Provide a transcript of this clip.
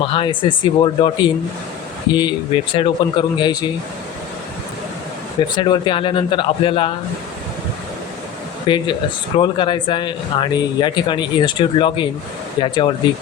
mahasscboard.in ही website open करून घ्यायची. वेबसाईटवरती आल्यानंतर आपल्याला पेज स्क्रोल करायचं आहे आणि या ठिकाणी institute log in याच्यावरती.